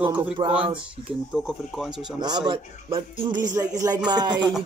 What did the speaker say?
Talk Mama proud. Afrikaans. You can talk Afrikaans or something. Nah, but English like is like my. You